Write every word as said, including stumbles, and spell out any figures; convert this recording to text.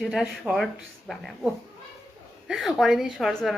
কিছুটা শর্টস বানাবো, অনেকদিন শর্টস বানানো।